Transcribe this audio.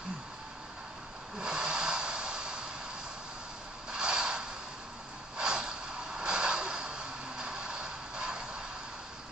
(no speech)